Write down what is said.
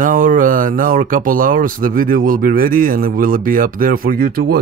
An hour, a couple hours, the video will be ready and it will be up there for you to watch.